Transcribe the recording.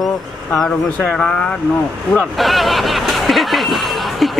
Arung Serano Kulon.